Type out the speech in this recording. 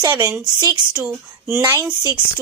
762962.